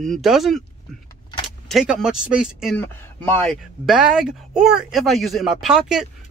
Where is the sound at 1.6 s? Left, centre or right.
Centre.